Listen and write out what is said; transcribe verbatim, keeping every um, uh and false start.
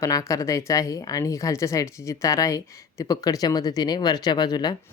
पण आकार द्यायचा आहे आणि ही खालच्या साईडची जी तार आहे ती पकडच्या मदतीने वरच्या बाजूला.